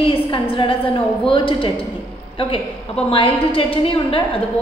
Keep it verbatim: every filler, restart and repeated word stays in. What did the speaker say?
Is considered as an overt tetany. Okay, അപ്പോൾ mild tetany ഉണ്ട്, അതുപോലെ.